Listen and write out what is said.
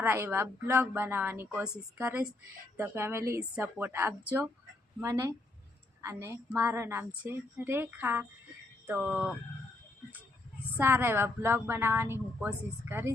એવા બ્લોગ બનાવવાની કોશિશ કરીશ. તો ફેમિલી, સપોર્ટ આપજો મને. અને મારું નામ છે રેખા. તો સારા એવા બ્લોગ બનાવવાની હું કોશિશ કરીશ.